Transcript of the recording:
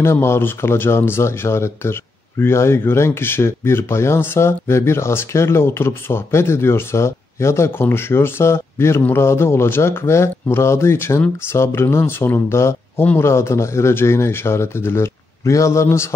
Maruz kalacağınıza işarettir. Rüyayı gören kişi bir bayansa ve bir askerle oturup sohbet ediyorsa ya da konuşuyorsa bir muradı olacak ve muradı için sabrının sonunda o muradına ereceğine işaret edilir. Rüyalarınız.